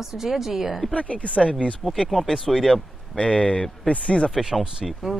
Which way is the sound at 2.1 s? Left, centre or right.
Centre.